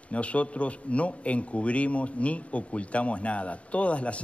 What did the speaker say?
Nosotros no encubrimos ni ocultamos nada. Todas las